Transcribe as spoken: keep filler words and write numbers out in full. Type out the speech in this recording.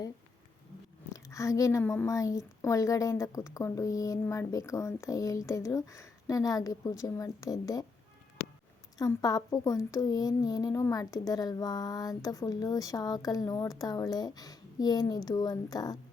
ಹಾಗೆ ನಮ್ಮಮ್ಮ ಈ ಒಳಗಡೆಯಿಂದ ಕೂತ್ಕೊಂಡು ಏನು ಮಾಡಬೇಕು ಅಂತ ಹೇಳ್ತಾಯಿದ್ರು. ನಾನು ಹಾಗೆ ಪೂಜೆ ಮಾಡ್ತಾಯಿದ್ದೆ. ನಮ್ಮ ಪಾಪುಗಂತೂ ಏನು ಏನೇನೋ ಮಾಡ್ತಿದ್ದಾರಲ್ವಾ ಅಂತ ಫುಲ್ಲು ಶಾಕಲ್ಲಿ ನೋಡ್ತಾವಳೆ, ಏನಿದು ಅಂತ.